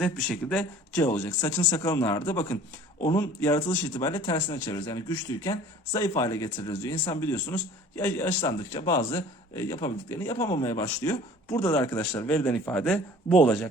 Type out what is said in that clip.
Net bir şekilde C olacak. Saçın sakalın ağardı. Bakın onun yaratılış itibariyle tersine çeviririz. Yani güçlüyken zayıf hale getiririz diyor. İnsan biliyorsunuz yaşlandıkça bazı yapabildiklerini yapamamaya başlıyor. Burada da arkadaşlar verilen ifade bu olacak.